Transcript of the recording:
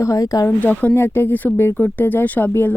হয়, কারণ যখনই একটা কিছু বের করতে যায় সবই।